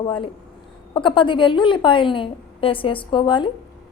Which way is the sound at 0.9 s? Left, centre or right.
Centre.